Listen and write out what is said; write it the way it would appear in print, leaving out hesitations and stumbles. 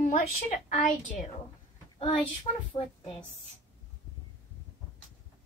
What should I do? Oh, I just want to flip this.